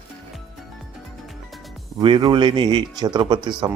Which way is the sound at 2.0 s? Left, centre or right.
Centre.